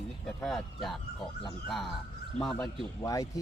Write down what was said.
ริกธาตุจากเกาะลังกา มาบรรจุไว้ที่